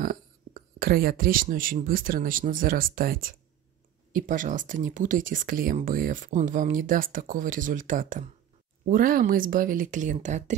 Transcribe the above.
Края трещины очень быстро начнут зарастать. И, пожалуйста, не путайте с клеем БФ, он вам не даст такого результата. Ура, мы избавили клиента от